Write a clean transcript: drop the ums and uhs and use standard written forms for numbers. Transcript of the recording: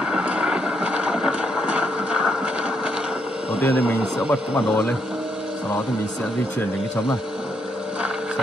Đầu tiên thì mình sẽ bật cái bản đồ lên. Sau đó thì mình sẽ di chuyển đến cái chấm này.